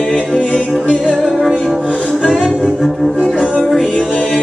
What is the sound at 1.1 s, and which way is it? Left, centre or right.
Music, centre.